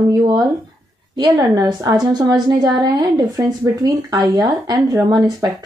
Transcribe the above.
You all. Dear learners, आज हम समझने जा रहे हैं difference between IR and Raman.